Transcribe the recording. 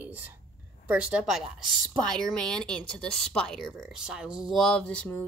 First up, I got Spider-Man Into the Spider-Verse. I love this movie.